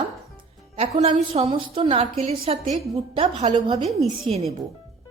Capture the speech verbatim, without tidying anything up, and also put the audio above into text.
এখন আমি সমস্ত নারকেলের সাথে গুড়টা ভালোভাবে মিশিয়ে নেব।